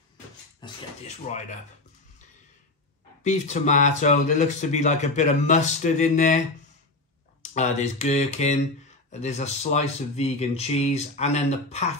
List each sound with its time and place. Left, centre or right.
0.6 s a sound: centre
3.3 s speech: left
7.5 s speech: centre